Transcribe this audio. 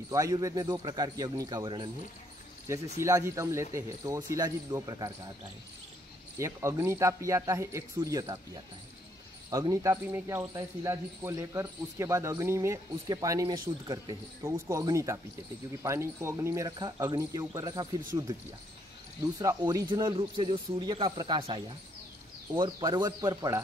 तो आयुर्वेद में दो प्रकार की अग्नि का वर्णन है। जैसे शिलाजीत हम लेते हैं तो शिलाजीत दो प्रकार का आता है, एक अग्नितापी आता है, एक सूर्यतापी आता है। अग्नितापी में क्या होता है, शिलाजीत को लेकर उसके बाद अग्नि में उसके पानी में शुद्ध करते हैं तो उसको अग्नितापी कहते हैं, क्योंकि पानी को अग्नि में रखा, अग्नि के ऊपर रखा, फिर शुद्ध किया। दूसरा ओरिजिनल रूप से जो सूर्य का प्रकाश आया और पर्वत पर पड़ा।